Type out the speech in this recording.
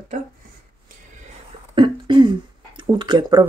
Утки отправляю.